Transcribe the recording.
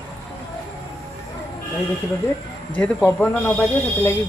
ଭାଇ ଦେଖିପାରୁଥିବେ, ଯେହେତୁ ପବନ ନ ବାଜିବ ସେଥିଲାଗି।